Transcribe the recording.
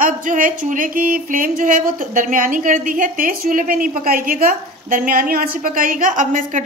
अब जो है चूल्हे की फ्लेम जो है वो दरमियानी कर दी है, तेज़ चूल्हे पे नहीं पकाइएगा, दरमियानी आंच से पकाइएगा। अब मैं इसका